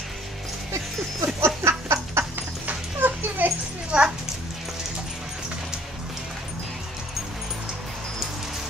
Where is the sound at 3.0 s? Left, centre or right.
Right.